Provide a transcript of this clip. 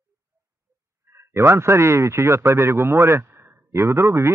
Иван-царевич идет по берегу моря и вдруг видит